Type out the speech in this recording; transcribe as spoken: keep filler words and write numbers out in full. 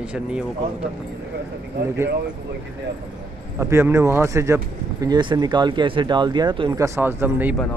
Tension नहीं है वो कबूतर पर। लेकिन अभी हमने वहाँ से जब पिंजरे से निकाल के ऐसे डाल दिया ना तो इनका सांस दम नहीं बना।